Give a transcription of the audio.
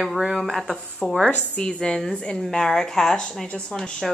Room at the Four Seasons in Marrakesh, and I just want to show